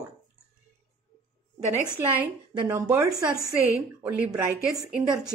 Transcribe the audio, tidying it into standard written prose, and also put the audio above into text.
The next line, the numbers are same, only brackets interchange.